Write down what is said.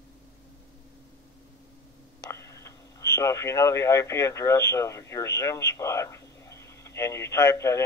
So if you know the IP address of your ZumSpot and you type that